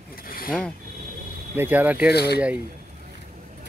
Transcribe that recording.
हाँ, बेचारा टेढ़ हो जाई।